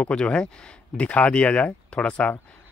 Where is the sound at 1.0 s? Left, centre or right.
Left.